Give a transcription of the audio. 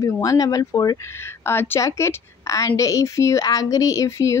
B1 level for check it. And if you agree, if you